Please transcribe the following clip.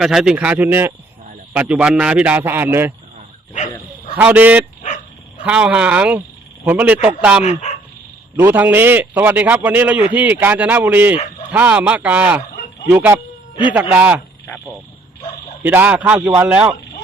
ก็ใช้สินค้าชุดเนี้ย ได้แล้ว ปัจจุบันนาพี่ดาสะอาดเลย สะอาดเรื่อง ข้าวดีดข้าวหาง ผลผลิตตกต่ำดูทางนี้ สวัสดีครับ วันนี้เราอยู่ที่กาญจนบุรีท่ามะกา อยู่กับพี่ศักดา ครับผม พี่ดาข้าวกี่วันแล้ว